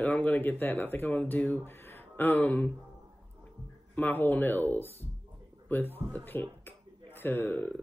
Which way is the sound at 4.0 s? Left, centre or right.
Left.